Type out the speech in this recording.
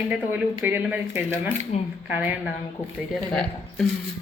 അതിന്റെ തോല് ഉപ്പേരിയെല്ലാം വലിക്കില്ലമ്മ, കളയണ്ട, നമുക്ക് ഉപ്പേരി വെക്കാം.